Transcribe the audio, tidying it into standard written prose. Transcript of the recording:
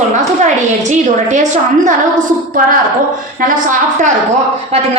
சொல்லலாம். சூப்பராக ரெடி ஆயிடுச்சு. இதோட டேஸ்ட்டும் அந்த அளவுக்கு சூப்பராக இருக்கும், நல்லா சாஃப்டாக இருக்கும். பார்த்தீங்களா?